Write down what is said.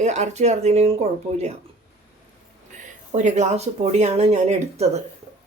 അരച്ച് ചേർത്തില്ലെങ്കിലും കുഴപ്പമില്ല. ഒരു ഗ്ലാസ് പൊടിയാണ് ഞാൻ എടുത്തത്.